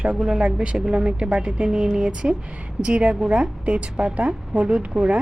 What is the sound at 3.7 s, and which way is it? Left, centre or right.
Speech, right.